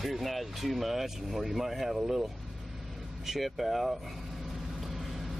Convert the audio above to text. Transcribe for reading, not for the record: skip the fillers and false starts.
Scrutinize it too much, and where you might have a little chip out.